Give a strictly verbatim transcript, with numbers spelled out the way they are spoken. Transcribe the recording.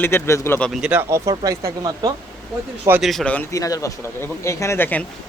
ড্রেসগুলো পাবেন, যেটা অফার প্রাইস থাকবে মাত্র পঁয়ত্রিশশো টাকা, মানে তিন হাজার পাঁচশো টাকা। এবং এখানে দেখেন।